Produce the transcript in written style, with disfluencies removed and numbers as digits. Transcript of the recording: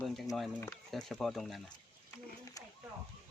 บิ่งจักหน่อยมันเฉพาะตรงนั้นนะ หนูมันใส่กรอบ